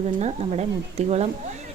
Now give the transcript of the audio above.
നമ്മുടെ മുത്തികുളം.